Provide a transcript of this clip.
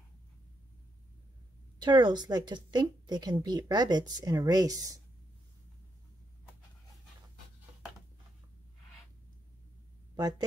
Turtles like to think they can beat rabbits in a race. But